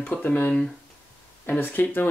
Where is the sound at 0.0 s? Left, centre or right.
Left.